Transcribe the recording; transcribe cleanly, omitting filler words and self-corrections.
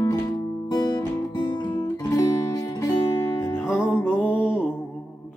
And humbled.